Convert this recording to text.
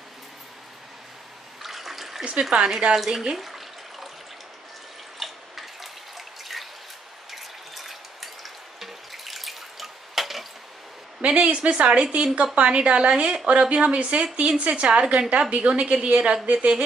इसमें पानी डाल देंगे। मैंने इसमें 3.5 कप पानी डाला है और अभी हम इसे 3 से 4 घंटा भिगोने के लिए रख देते हैं।